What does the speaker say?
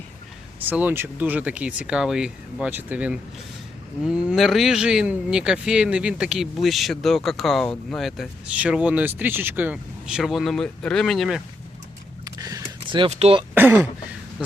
Салончик дуже такий цікавий, бачите, він не рижий, не кофейний, він такий ближче до какао, знаєте, з червоною стрічечкою, з червоними ременями. Це авто.